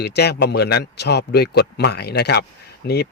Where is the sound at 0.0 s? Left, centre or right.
Left.